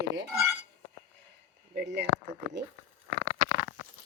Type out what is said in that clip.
ಇದೆ, ಬೆಣ್ಣೆ ಹಾಕ್ತಿದ್ದೀನಿ.